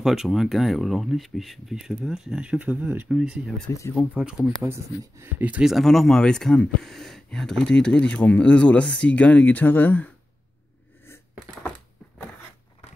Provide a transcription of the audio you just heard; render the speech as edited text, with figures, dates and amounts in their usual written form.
Falsch rum, ja, geil, oder auch nicht? Bin ich verwirrt? Ja, ich bin verwirrt. Ich bin mir nicht sicher. Habe ich es richtig rum, falsch rum? Ich weiß es nicht. Ich drehe es einfach nochmal, weil ich es kann. Ja, dreh, dreh, dreh dich rum. So, das ist die geile Gitarre.